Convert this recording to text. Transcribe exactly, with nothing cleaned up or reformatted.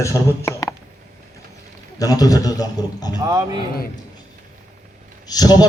সর্বোচ্চ জান্নাতুল ফেরদৌস দান করুক, আমিন। সবার।